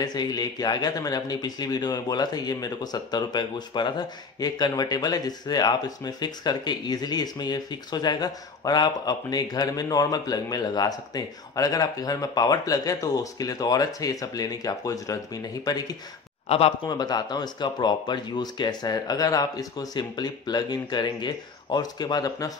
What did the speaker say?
से ही लेके आ गया था। मैंने अपनी पिछली वीडियो में बोला था ये मेरे को 70 रुपये का कुछ पड़ा था। ये कन्वर्टेबल है जिससे आप इसमें फिक्स करके ईजिली इसमें ये फिक्स हो जाएगा और आप अपने घर में नॉर्मल प्लग में लगा सकते हैं। और अगर आपके घर में पावर प्लग है तो उसके लिए तो और अच्छा, ये सब लेने की आपको ज़रूरत भी नहीं पड़ेगी। अब आपको मैं बताता हूँ इसका प्रॉपर यूज़ कैसा है। अगर आप इसको simply plug in करेंगे और उसके बाद अपना